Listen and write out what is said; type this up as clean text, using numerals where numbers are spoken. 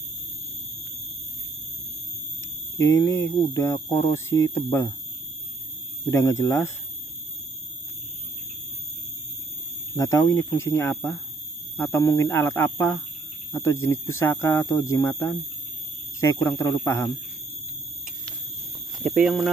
Ini udah korosi tebal, udah nggak jelas, nggak tahu ini fungsinya apa, atau mungkin alat apa, atau jenis pusaka atau jimatan, saya kurang terlalu paham. Tapi yang menarik.